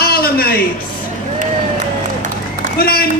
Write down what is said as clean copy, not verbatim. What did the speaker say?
Parlour maids. But I'm